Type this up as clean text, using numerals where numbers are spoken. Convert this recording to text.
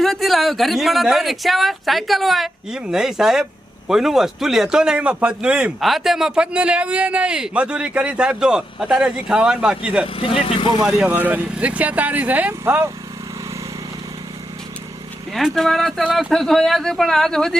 શોધી લાવ્યો? ગરીબ માણસ એમ નહીં. રિક્ષા હોય, સાયકલ હોય. એમ નહીં સાહેબ, કોઈનું વસ્તુ લેતો નહીં મફતનું એમ. હા, તે મફત નું લેવું એ નહીં. મજૂરી કરી સાહેબ, જો અત્યારે હજી ખાવાનું બાકી છે, કેટલી ટીપો મારી હવારની. રિક્ષા તારી છે એમ? હા. પેન્ટ વાળા ચલાવતા જોયા છે, પણ આજ સુધી.